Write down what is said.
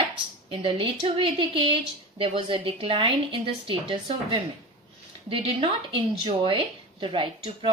In the later Vedic age, there was a decline in the status of women. They did not enjoy the right to